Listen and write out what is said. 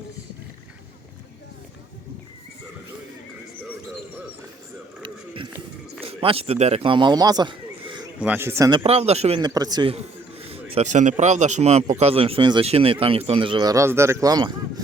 Бачите, де реклама Алмаза? Значить, це неправда, що він не працює. Це все неправда, що ми вам показуємо, що він зачинений і там ніхто не живе. Раз де реклама.